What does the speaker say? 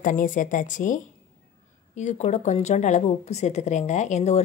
தண்ணியை சேர்த்தாச்சு. இது கூட கொஞ்சோண்டு அளவு உப்பு சேர்த்துக்கிறேங்க. எந்த ஒரு